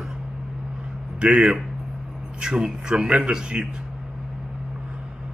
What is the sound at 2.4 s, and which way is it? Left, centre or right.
Speech, centre.